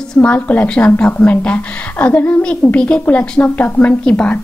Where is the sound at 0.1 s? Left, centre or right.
Centre.